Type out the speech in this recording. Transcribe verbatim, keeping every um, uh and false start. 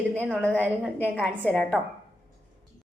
ഇരുന്നേന്നുള്ള കാര്യങ്ങൾ ഞാൻ കാണിച്ചു തരാം കേട്ടോ.